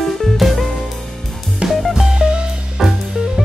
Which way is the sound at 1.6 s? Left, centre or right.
Right.